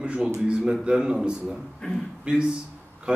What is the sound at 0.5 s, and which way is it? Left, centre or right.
Speech, centre.